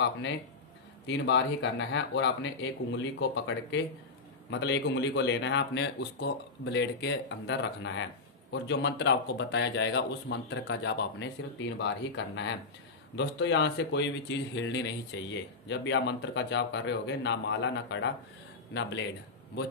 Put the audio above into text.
आपने 3 बार ही करना है और आपने एक उंगली को पकड़ के, मतलब एक उंगली को लेना है, आपने उसको ब्लेड के अंदर रखना है और जो मंत्र आपको बताया जाएगा उस मंत्र का जाप आपने सिर्फ 3 बार ही करना है। दोस्तों यहाँ से कोई भी चीज़ हिलनी नहीं चाहिए। जब भी आप मंत्र का जाप कर रहे होगे, ना माला, ना कड़ा, ना ब्लेड, वो।